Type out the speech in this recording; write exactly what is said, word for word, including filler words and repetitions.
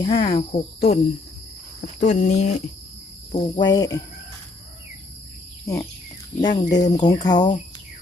ห้าหกต้น กับต้นนี้ ปลูกไว้ เนี่ย ดั้งเดิมของเขา